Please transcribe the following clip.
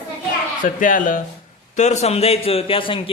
सत्य आलं तर समजायचं त्या संख्ये.